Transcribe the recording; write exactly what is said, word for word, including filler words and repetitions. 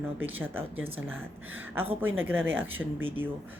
No, big shout out dyan sa lahat. Ako po ay nagre-reaction video.